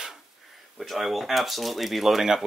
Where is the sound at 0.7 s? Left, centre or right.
Centre.